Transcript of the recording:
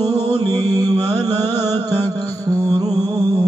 لي ولا تكفرون.